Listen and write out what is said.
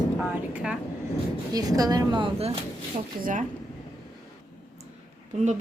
Harika. Yufkalarım oldu. Çok güzel. Bunu da